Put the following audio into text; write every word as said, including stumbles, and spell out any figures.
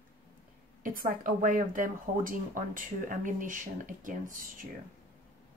It's like a way of them holding onto ammunition against you.